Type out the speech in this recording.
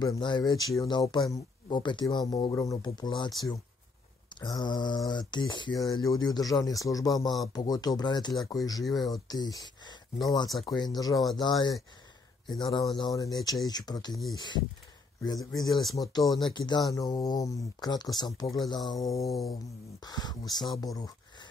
Najveći i onda opet imamo ogromnu populaciju tih ljudi u državnim službama, pogotovo branitelja koji žive od tih novaca koje im država daje i naravno da oni neće ići protiv njih. Vidjeli smo to neki dan u ovom, kratko sam pogledao u Saboru.